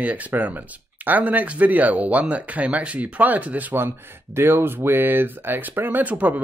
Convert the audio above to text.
Experiments. And the next video, or one that came actually prior to this one, deals with experimental